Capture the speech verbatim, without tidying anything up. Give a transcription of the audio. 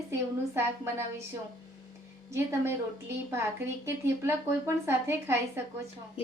સેવનું શાક બનાવીશું, જે તમે રોટલી, ભાખરી કે થેપલા કોઈ પણ સાથે ખાઈ શકો છો.